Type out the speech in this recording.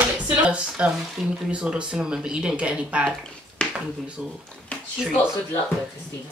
Cinnamon. Bean Boozled or cinnamon, but you didn't get any bad Bean Boozled. She's got good luck though, Christina.